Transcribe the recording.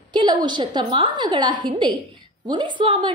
ಕೆಲವು ಶತಮಾನಗಳ ಹಿಂದೆ ಮುನಿಸ್ವಾಮಣ್ಣ.